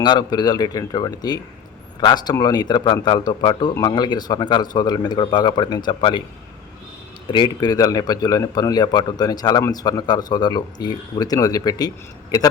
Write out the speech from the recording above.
బంగారం పెరుగుదల రేటు అనేటువంటిది రాష్ట్రంలోని ఇతర ప్రాంతాలతో పాటు మంగళగిరి స్వర్ణకార సోదరుల మీద కూడా బాగా పడిందని చెప్పాలి. రేటు పెరుగుదల నేపథ్యంలోనే పనులు లేకపోవడంతోనే చాలామంది స్వర్ణకార సోదరులు ఈ వృత్తిని వదిలిపెట్టి ఇతర